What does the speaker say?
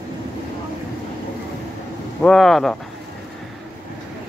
Voilà.